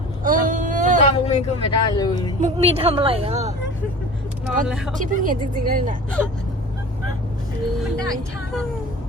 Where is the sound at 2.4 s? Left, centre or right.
Centre.